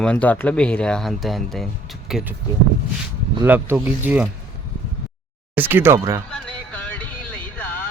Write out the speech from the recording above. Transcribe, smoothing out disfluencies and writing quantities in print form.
મને તો આટલે બેહી રહ્યા હંતે હંતે, ચુપકે ચુપકે. ગુલાબ તો ગીજ્યું કીધો આપણે.